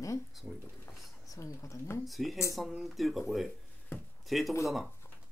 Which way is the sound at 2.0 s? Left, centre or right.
Centre.